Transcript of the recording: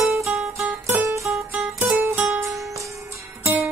(no speech)